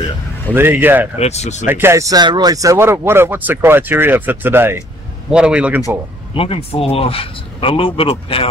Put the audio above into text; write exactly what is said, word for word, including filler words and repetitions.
Well, there you go. That's just it. Okay, so Roy, so what are, what are, what's the criteria for today? What are we looking for? Looking for a little bit of power.